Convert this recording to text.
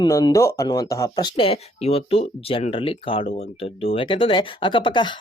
ಇನ್ನೊಂದು ಅನ್ನುವಂತಹ ಪ್ರಶ್ನೆ ಇವತ್ತು ಜನರಲ್ಲಿ ಕಾಡುವಂಥದ್ದು. ಯಾಕೆಂತಂದ್ರೆ ಅಕ್ಕಪಕ್ಕ.